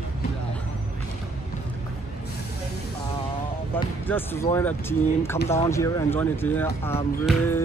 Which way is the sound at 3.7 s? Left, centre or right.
Centre.